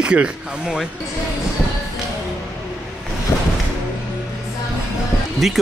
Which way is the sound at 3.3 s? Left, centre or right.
Left.